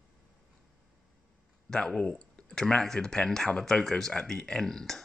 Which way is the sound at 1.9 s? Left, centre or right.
Centre.